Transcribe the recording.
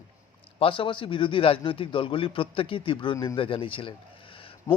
পাশাপাশি বিরোধী রাজনৈতিক দলগুলির প্রত্যেকেই তীব্র নিন্দা জানিয়েছিলেন।